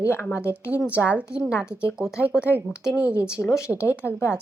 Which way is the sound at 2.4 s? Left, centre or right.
Left.